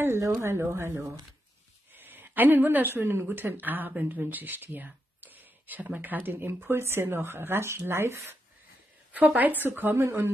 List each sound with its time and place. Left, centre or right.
0.3 s a woman's voice: right
9.1 s a woman's voice: right